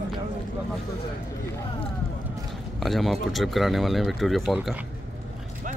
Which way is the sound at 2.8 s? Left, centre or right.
Centre.